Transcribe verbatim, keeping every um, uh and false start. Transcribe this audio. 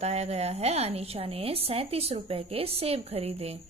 बताया गया है अनीशा ने सैंतीस रुपए के सेब खरीदे।